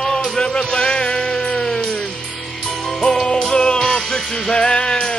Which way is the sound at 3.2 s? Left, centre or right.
Left.